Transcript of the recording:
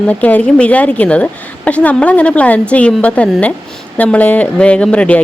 എന്നൊക്കെ ആയിരിക്കും വിചാരിക്കുന്നത്. പക്ഷെ നമ്മളങ്ങനെ പ്ലാൻ ചെയ്യുമ്പോൾ തന്നെ നമ്മളെ വേഗം റെഡിയാക്കി.